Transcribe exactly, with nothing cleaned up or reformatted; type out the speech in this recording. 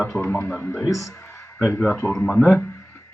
Ormanlarındayız. Belgrad Ormanı.